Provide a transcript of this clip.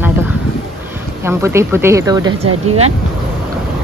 Nah itu yang putih-putih itu udah jadi kan.